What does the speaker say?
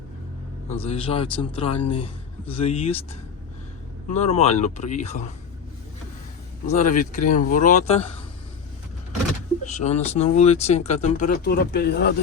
Заїжджаю в центральний заїзд. Нормально проїхав. Зараз відкриємо ворота. Що у нас на вулиці? Яка температура? 5 градусів.